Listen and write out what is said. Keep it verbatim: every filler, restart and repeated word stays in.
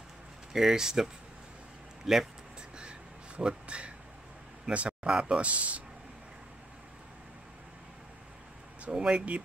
Here's the left foot na sapatos. So, makikita